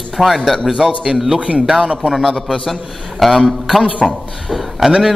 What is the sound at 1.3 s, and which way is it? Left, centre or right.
Speech, right.